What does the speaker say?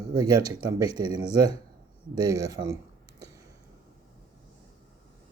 Ve gerçekten beklediğinize değiyor efendim.